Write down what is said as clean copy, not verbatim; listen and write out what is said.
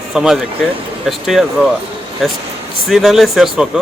ಸಮಾಜಕ್ಕೆ ST ಅಥವಾ SCನಲ್ಲೇ ಸೇರಿಸ್ಬೇಕು.